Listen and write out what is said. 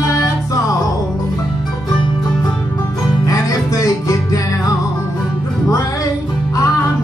That's all. And if they get down to pray, I'm